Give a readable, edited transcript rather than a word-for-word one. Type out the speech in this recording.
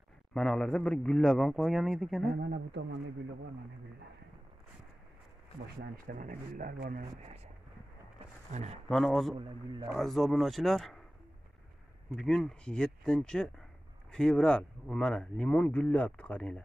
Manalarda bir gullab ham qolgan edi ekan. Mana bu tomonda guli bor, mana gullar. Boshlanishda mana gullar bor mana bu yerda. Mana. Mana hozir, aziz obunachilar, bugun 7 fevral. Mana limon gullabdi, qaranglar.